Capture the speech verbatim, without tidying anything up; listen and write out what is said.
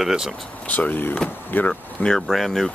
It isn't. So you get a near brand new.